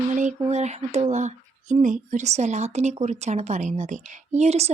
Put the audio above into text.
അലൈക്കും വറഹ്മത്തുള്ളാഹി. ഇന്ന് ഒരു സ്വലാത്തിനെ കുറിച്ചാണ് പറയുന്നത്. ഈ ഒരു